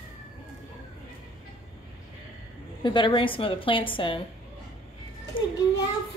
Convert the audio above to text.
We better bring some of the plants in.